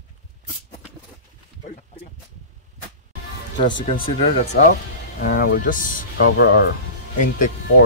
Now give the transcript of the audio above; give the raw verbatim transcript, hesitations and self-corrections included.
So as you can see there, that's out. And we'll just cover our intake port.